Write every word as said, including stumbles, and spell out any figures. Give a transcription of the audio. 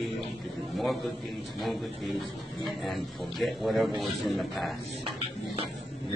To do more good deeds, more good deeds, and forget whatever was in the past.